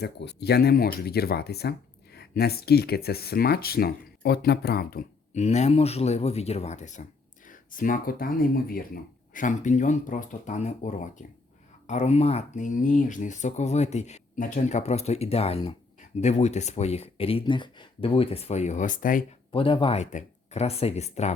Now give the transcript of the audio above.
Закус. Я не можу відірватися. Наскільки це смачно, от направду, неможливо відірватися. Смакота неймовірно. Шампіньйон просто тане у роті. Ароматний, ніжний, соковитий, начинка просто ідеальна. Дивуйте своїх рідних, дивуйте своїх гостей, подавайте красиві страви.